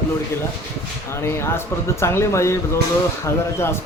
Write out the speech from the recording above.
Upload केला आणि आजपर्यंत चांगले माझे जवळजवळ हजाराच्या.